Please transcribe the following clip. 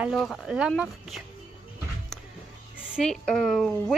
Alors la marque, c'est